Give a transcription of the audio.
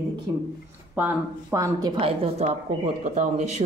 देखिए पान के फ़ायदे तो आपको बहुत पता होंगे।